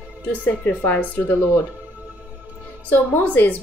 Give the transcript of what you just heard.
to sacrifice to the Lord. So Moses